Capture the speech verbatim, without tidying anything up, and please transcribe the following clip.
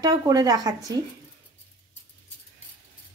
করে দেখাচ্ছি।